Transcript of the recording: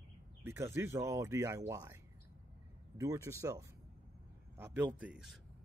Because these are all DIY. Do it yourself. I built these.